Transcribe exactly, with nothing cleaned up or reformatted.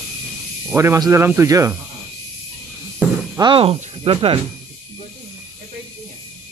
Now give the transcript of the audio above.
Oh, dia masuk dalam tu je. Oh, pelan-pelan.